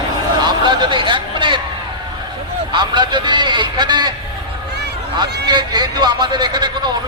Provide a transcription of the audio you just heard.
আমরা যদি এক মিনিট, আমরা যদি এইখানে আজকে যেহেতু আমাদের এখানে কোনো